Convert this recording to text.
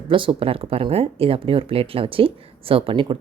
எவ்வளோ சூப்பராக இருக்குது பாருங்கள். இது அப்படியே ஒரு பிளேட்டில் வச்சு சர்வ் பண்ணி.